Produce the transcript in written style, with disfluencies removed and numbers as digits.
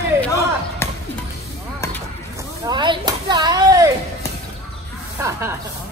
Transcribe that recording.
Đấy, đấy.